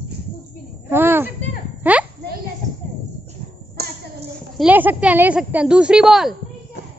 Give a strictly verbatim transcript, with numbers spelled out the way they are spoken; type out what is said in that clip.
हाँ हैं ले सकते हैं, ले सकते हैं। दूसरी बॉल।